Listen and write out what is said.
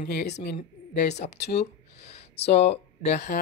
Here is mean days of 2. So the